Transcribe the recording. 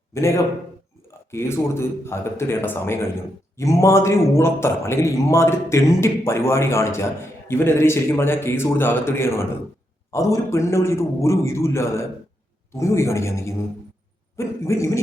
ഇവനെയൊക്കെ കേസ് കൊടുത്ത് അകത്തിടേണ്ട സമയം കഴിഞ്ഞു. ഇമ്മാതിരി ഊളത്തരം അല്ലെങ്കിൽ ഇമ്മാതിരി തെണ്ടി പരിപാടി കാണിച്ചാൽ ഇവനെതിരെ ശരിക്കും പറഞ്ഞാൽ കേസ് കൊടുത്ത് അകത്തിടുകയാണ് വേണ്ടത്. അതൊരു പെണ്ണെ വിളിച്ചിട്ട് ഒരു ഇതുമില്ലാതെ തുണി പോയി കാണിക്കാൻ നിൽക്കുന്നു. ഇവൻ.